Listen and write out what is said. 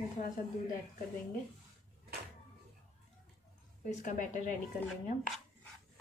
थोड़ा सा दूध ऐड कर देंगे, तो इसका बैटर रेडी कर लेंगे हम।